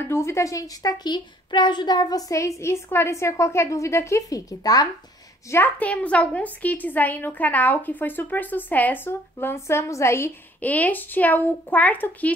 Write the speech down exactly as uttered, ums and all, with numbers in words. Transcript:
Dúvida, a gente tá aqui pra ajudar vocês e esclarecer qualquer dúvida que fique, tá? Já temos alguns kits aí no canal que foi super sucesso, lançamos aí, este é o quarto kit.